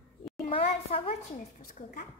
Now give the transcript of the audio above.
Limão é só gotinhas, posso colocar?